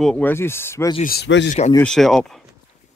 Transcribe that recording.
Wesley's got a new setup.